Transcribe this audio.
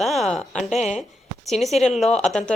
అంటే చిన్ని సీరియల్లో అతనితో.